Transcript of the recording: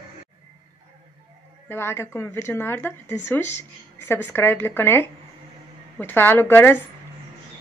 لو عجبكم الفيديو النهارده ما تنسوش subscribe للقناة وتفعلوا الجرس.